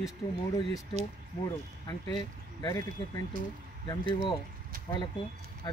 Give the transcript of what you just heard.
3:3 అంటే direct equipment MDO వాళ్ళకు.